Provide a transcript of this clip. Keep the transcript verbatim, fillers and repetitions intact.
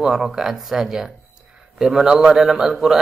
Rakaat saja. Firman Allah dalam Al-Quran.